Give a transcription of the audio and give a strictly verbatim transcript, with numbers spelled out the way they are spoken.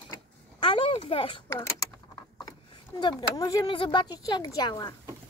Ale weszło. Dobra, możemy zobaczyć, jak działa.